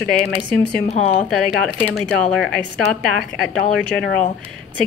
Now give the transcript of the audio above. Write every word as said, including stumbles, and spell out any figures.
Yesterday, my Tsum Tsum haul that I got at Family Dollar, I stopped back at Dollar General to